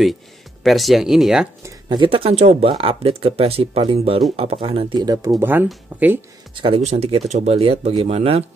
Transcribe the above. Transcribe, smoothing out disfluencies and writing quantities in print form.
Versi yang ini ya. Nah, kita akan coba update ke versi paling baru, apakah nanti ada perubahan. Oke, sekaligus nanti kita coba lihat bagaimana.